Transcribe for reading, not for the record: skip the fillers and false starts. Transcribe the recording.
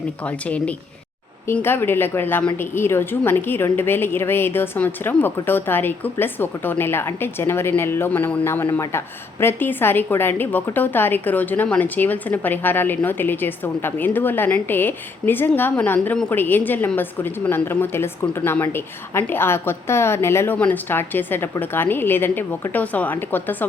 Call చేయండి. ఇంకా వీడియోలోకి వెళ్దామండి. ఈరోజు మనకి 2025వ సంవత్సరం 1వ తారీఖు ప్లస్ 1వ నెల, అంటే జనవరి నెలలో మనం ఉన్నామన్నమాట. ప్రతిసారి కూడా అండి 1వ తారీఖు రోజున మనం చేయవలసిన పరిహారాలు ఎన్నో తెలియజేస్తూ ఉంటాం. ఎందువల్లనంటే నిజంగా మన అందరము కూడా ఏంజల్ నెంబర్స్ గురించి మనం అందరము తెలుసుకుంటున్నామండి. అంటే ఆ కొత్త నెలలో మనం స్టార్ట్ చేసేటప్పుడు కానీ, లేదంటే అంటే కొత్త